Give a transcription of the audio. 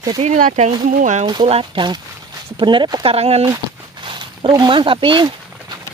Jadi ini ladang semua, untuk ladang. Sebenarnya pekarangan rumah, tapi.